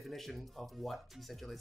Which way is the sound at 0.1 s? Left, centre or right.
Centre.